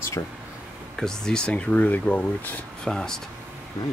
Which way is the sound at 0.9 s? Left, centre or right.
Centre.